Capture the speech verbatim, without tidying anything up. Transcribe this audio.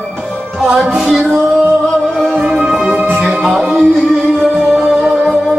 秋の気配が。